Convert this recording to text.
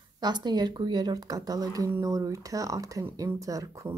12-րդ կատալոգի նորույթը արդեն իմ ձեռքում։